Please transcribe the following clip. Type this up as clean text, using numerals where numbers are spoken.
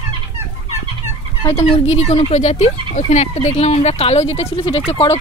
হয়তো মুরগিরই কোনো প্রজাতি। ওইখানে একটা দেখলাম আমরা কালো যেটা ছিল সেটা হচ্ছে।